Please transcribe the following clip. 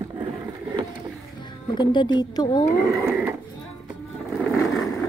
Maganda dito, oh.